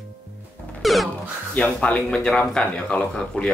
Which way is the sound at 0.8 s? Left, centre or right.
Centre.